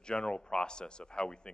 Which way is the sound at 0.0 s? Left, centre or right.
Left.